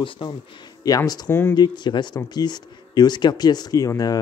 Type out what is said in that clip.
Au stand. Et Armstrong qui reste en piste. Et Oscar Piastri, on a